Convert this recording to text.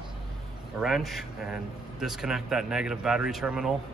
A wrench and disconnect that negative battery terminal.